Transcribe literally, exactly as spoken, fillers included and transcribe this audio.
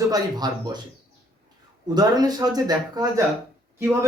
কার্যকারী ভার্ব বসে। উদাহরণের সাহায্যে দেখা যাক কিভাবে।